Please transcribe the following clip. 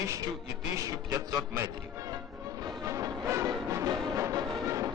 1000 і 1500 метрів.